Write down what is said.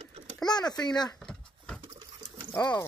Come on, Athena. Oh.